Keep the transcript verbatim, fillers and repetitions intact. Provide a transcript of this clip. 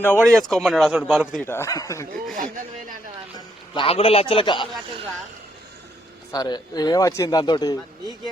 ఎవడు చేసుకోమన్నాడు అసలు బలుపు తీట? నాకు కూడా లక్షల కా- సరే, ఏం వచ్చింది దాంతో?